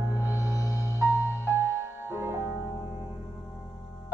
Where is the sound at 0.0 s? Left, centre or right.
Right.